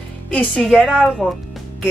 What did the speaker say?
Y si ya era algo que